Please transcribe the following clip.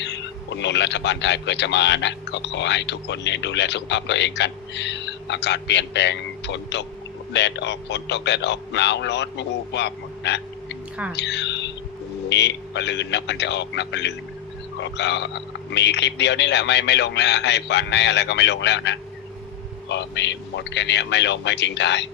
อุดหนุนรัฐบาลไทยเพื่อจะมานะ ก็ขอให้ทุกคนเนี่ยดูแลสุขภาพตัวเองกัน อากาศเปลี่ยนแปลงฝนตกแดดออกฝนตกแดดออกหนาวร้อนวูบวาบหมดนะ ค่ะ พรุ่งนี้ปะลืนนะมันจะออกนะปะลืนก็มีคลิปเดียวนี่แหละไม่ลงแล้ว ให้ฝันให้อะไรก็ไม่ลงแล้วนะ ก็ไม่หมดแค่นี้ไม่ลงไม่ทิ้งท้าย